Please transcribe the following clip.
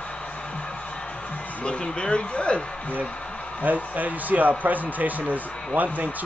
Looking very good. Yeah. As you see, our presentation is one thing too.